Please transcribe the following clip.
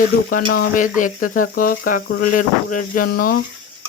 ঢুকানো হবে দেখতে থাকো কাঁকরোলের পুরের জন্য।